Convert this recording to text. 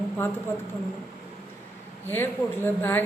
பார்த்து பார்த்து பண்ணணும். ஏர்போர்ட்டில் பேக்.